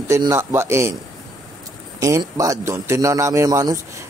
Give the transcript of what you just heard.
ন বা N, N বা দন্তের ন নামের মানুষ।